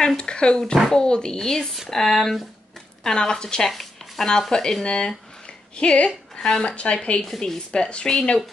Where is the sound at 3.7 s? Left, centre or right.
Centre.